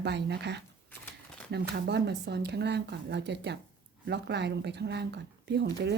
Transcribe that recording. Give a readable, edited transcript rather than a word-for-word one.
ใบนะคะ นำคาร์บอนมาซ้อนข้างล่างก่อน เราจะจับล็อกลายลงไปข้างล่างก่อน พี่หงจะเลือก